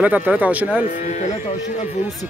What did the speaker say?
3 ب 23000. 23000 ونص.